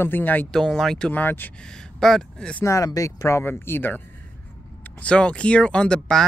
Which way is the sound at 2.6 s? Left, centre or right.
Left.